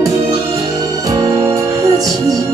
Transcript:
하지.